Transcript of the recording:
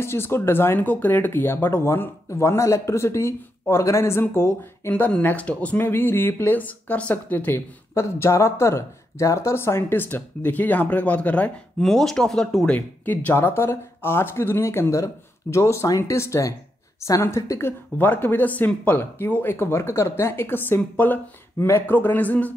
इस चीज को डिजाइन को क्रिएट किया, but one electricity organism को in the next उसमें भी रिप्लेस कर सकते थे। पर ज्यादातर साइंटिस्ट, देखिए यहां पर एक बात कर रहा है, most of the today, कि ज्यादातर आज की दुनिया के अंदर जो साइंटिस्ट हैं synthetic work with simple, कि वो एक वर्क करते हैं एक सिंपल मैक्रोऑर्गेनिज्म।